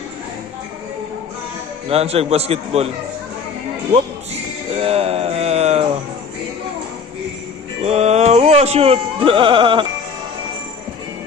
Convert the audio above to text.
Naan siya basketball. Whoops! Yeah. Wow, shoot!